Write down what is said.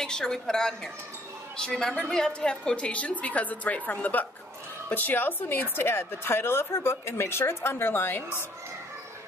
Make sure we put on here. She remembered we have to have quotations because it's right from the book. But she also needs to add the title of her book and make sure it's underlined.